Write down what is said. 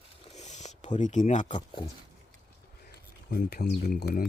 버리기는 아깝고, 이건 병든 거는.